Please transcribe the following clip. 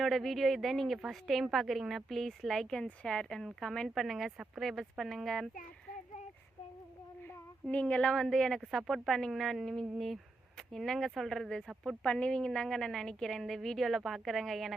என்னோடய வீடியோ இதை நீங்கள் ஃபஸ்ட் டைம் பார்க்குறீங்கன்னா please like and share and comment பண்ணுங்கள், சப்ஸ்கிரைபர்ஸ் பண்ணுங்கள். நீங்கள்லாம் வந்து எனக்கு சப்போர்ட் பண்ணிங்கன்னா என்னங்க சொல்கிறது, சப்போர்ட் பண்ணுவீங்கன்னு தாங்க நான் நினைக்கிறேன். இந்த வீடியோவில் பார்க்குறேங்க. எனக்கு.